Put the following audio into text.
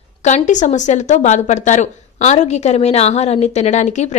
కంటి సమస్యలతో బాధపడతారు. ఆరోగ్యకరమైన ఆహారాన్ని తినడానికి.